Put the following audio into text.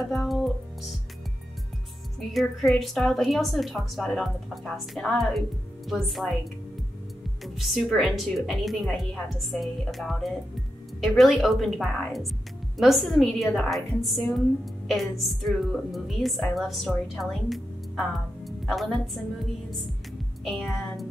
about your creative style, but he also talks about it on the podcast, and I was like super into anything that he had to say about it. It really opened my eyes. Most of the media that I consume is through movies. I love storytelling elements in movies, and